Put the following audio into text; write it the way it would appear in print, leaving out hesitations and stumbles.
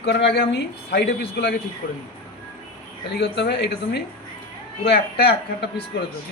করার আগে আমি সাইডে পিসগুলো আগে ঠিক করে নিই। তাহলে কী করতে হবে, এটা তুমি পুরো একটা একটা পিস করেছো।